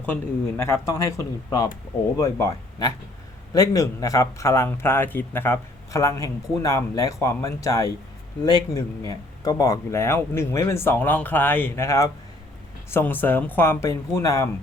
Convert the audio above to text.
คนอื่นนะครับ ต้องให้คนอื่นปลอบโอ๋บ่อยๆนะ เลข1นะครับ พลังพระอาทิตย์นะครับ พลังแห่งผู้นำและความมั่นใจเลข1เนี่ยก็บอกอยู่แล้ว1ไม่เป็น2รองใครนะครับ ส่งเสริมความเป็นผู้นำ